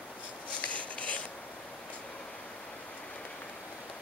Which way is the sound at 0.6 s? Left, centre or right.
Left.